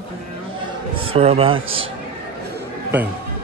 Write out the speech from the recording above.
Throwbacks. Boom.